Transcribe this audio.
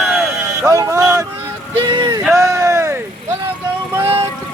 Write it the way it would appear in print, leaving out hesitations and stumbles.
ગૌ માત કી જય! બોલો ગૌ માત.